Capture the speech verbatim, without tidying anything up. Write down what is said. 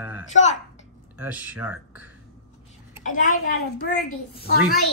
Shark. A shark. And I got a birdie flying.